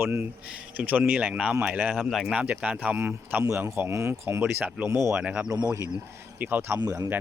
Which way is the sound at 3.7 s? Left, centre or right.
Right.